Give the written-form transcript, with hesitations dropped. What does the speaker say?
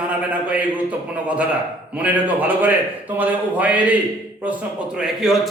জানাবে না এই গুরুত্বপূর্ণ কথাটা মনে রেখো ভালো করে। তোমাদের উভয়েরই প্রশ্নপত্র একই হচ্ছে।